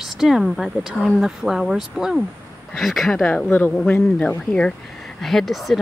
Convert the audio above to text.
Stem by the time the flowers bloom. I've got a little windmill here. I had to sit